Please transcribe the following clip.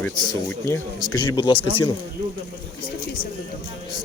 Відсутні. Скажіть, будь ласка, ціну? 150.